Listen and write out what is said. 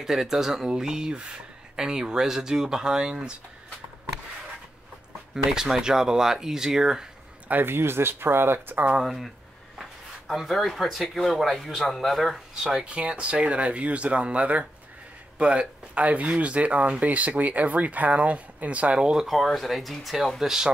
That it doesn't leave any residue behind makes my job a lot easier. I've used this product on, I'm very particular what I use on leather, so I can't say that I've used it on leather, but I've used it on basically every panel inside all the cars that I detailed this summer.